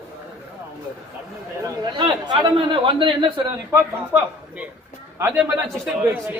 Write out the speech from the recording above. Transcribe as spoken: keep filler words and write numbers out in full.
ஆ, கடமை என்ன வந்து என்ன சொல்றாங்க? இப்போ இப்போ அதே மாதிரி தான் சிஸ்டம் போயிடுச்சு.